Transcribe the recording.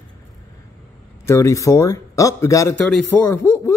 34. Oh, we got a 34. Woo, woo.